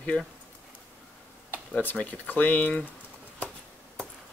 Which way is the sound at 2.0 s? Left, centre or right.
Left.